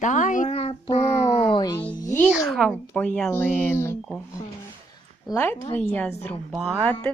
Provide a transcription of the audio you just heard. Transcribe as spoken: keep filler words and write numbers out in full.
Та й поїхав по ялинку. Ледве я зрубати.